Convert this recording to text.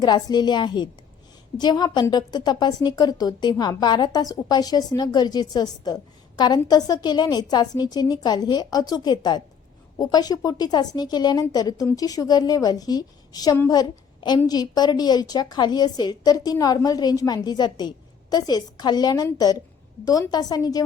ग्रासलेले आहेत. जेव्हा आपण रक्त तपासणी करतो तेव्हा 12 तास उपाशी असणं गरजेचं असतं, कारण तसं केल्याने चाचणीचे निकाल हे अचूक येतात. उपाशीपोटी चाचणी केल्यानंतर तुमची शुगर लेवल ही 100 mg पर DLच्या खाली असेल तर ती नॉर्मल रेंज मानली जाते. तसेच खाल्ल्यानंतर 2 तासांनी जेव्हा